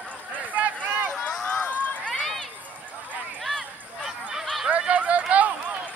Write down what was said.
There you go, there you go.